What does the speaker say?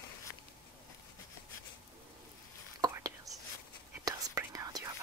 Gorgeous. It does bring out your